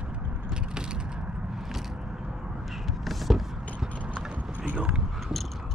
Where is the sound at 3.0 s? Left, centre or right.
Centre.